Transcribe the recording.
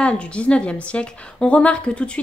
Du XIXe siècle, on remarque tout de suite.